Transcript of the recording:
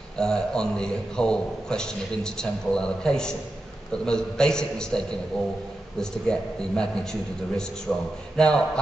On the whole question of intertemporal allocation. But the most basic mistake in it all was to get the magnitude of the risks wrong. Now,